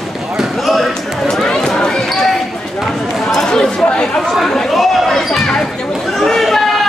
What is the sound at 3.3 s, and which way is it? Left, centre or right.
Chatter, centre.